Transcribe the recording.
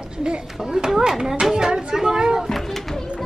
We do another tomorrow.